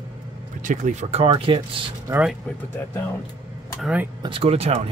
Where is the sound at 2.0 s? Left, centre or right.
Centre.